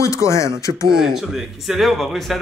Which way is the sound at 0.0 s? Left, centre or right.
Left.